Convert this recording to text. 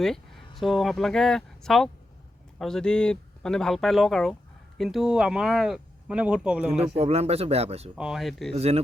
চ' আপোনালোকে চাওক আৰু যদি মানে ভাল পাই লওক আৰু, কিন্তু আমাৰ মানে বহুত প্ৰব্লেম। কিন্তু প্ৰব্লেম পাইছোঁ, বেয়া পাইছোঁ। অঁ, সেইটোৱে। যেনেকুৱা।